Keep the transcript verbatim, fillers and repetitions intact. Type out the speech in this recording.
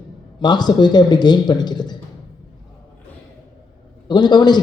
மார்க்ஸை குயிக்காக எப்படி கெயின் பண்ணிக்கிறது? கொஞ்சம் கவனிச்சு.